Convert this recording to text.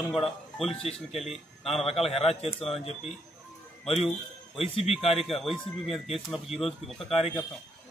కూడా పోలీస్ స్టేషన్కి వెళ్ళి నానా రకాల హెరాస్ చేస్తున్నారని చెప్పి, మరియు వైసీపీ మీద కేసున్నప్పుడు ఈ రోజుకి ఒక కార్యకర్త.